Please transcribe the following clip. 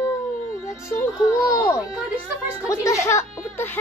That's so cool. Oh my god, this is the first cutscene. What the hell? What the heck?